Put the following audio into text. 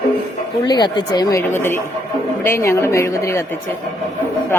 പുള്ളി കത്തിച്ച് മെഴുകുതിരി. ഇവിടെയും ഞങ്ങൾ മെഴുകുതിരി കത്തിച്ച്.